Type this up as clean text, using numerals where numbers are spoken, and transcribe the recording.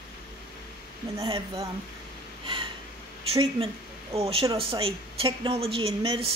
When they have treatment, or should I say technology in medicine.